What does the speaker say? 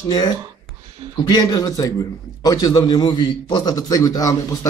Kupiłem pierwsze cegły. Ojciec do mnie mówi, postaw te cegły tam, ja postawiłem.